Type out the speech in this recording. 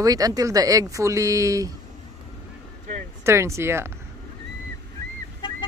Wait until the egg fully turns, yeah.